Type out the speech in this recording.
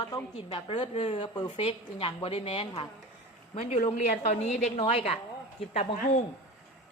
ต้องกินแบบเลิศเลอ perfect อีหยังบ่ได้แม่นค่ะ เหมือนอยู่โรงเรียนตอนนี้เด็กน้อยกะกินตำบักหุ่ง